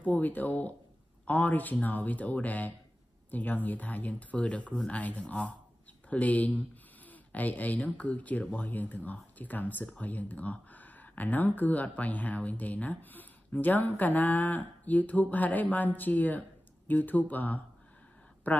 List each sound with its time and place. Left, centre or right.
0.0 s speech: left